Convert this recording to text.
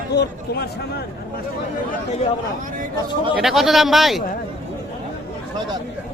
এটা কত দাম ভাই?